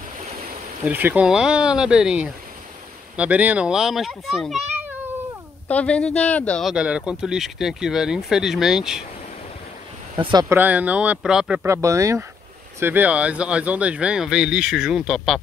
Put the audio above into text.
Eles ficam lá na beirinha. Na beirinha não, lá mais pro fundo. Tá vendo nada. Ó, galera, quanto lixo que tem aqui, velho. Infelizmente, essa praia não é própria pra banho. Você vê, ó, as ondas vêm, ó, vem lixo junto, ó,